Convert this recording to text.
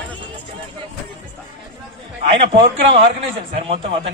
ఆయన programme organiser sir మొత్తం అతను.